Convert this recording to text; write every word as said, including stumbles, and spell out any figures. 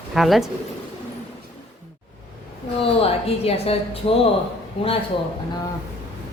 હાલ જ તો વાગી ગયા છે છ, પૂણા છ અને.